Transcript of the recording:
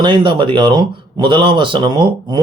15ஆம் அதிகாரம் 1ஆம் வசனமும்.